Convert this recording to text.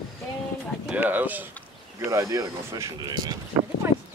Yeah, that was a good idea to go fishing today, man.